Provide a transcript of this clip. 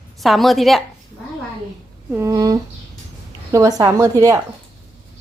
3 มื้อที่แล้ว บ้าบ้านนี่ หรือว่า3 มื้อที่แล้ว